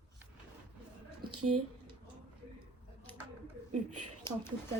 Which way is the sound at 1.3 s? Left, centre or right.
Right.